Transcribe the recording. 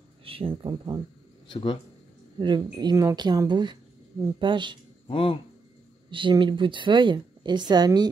Je viens de comprendre. C'est quoi? Il manquait un bout, une page. Oh. J'ai mis le bout de feuille et ça a mis.